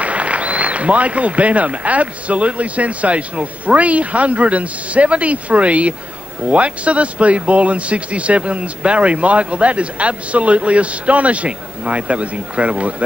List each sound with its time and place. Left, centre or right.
0.0 s a man's voice: right